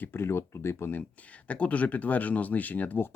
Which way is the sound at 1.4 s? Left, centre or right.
Centre.